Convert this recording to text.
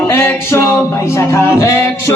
Action. Baisa kha. Action.